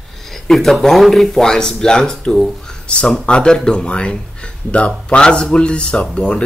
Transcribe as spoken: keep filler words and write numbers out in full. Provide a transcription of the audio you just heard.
If the boundary points belongs to some other domain, the possibilities of boundary.